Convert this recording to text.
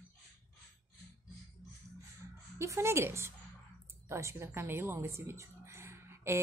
E fui na igreja. Eu acho que vai ficar meio longo esse vídeo.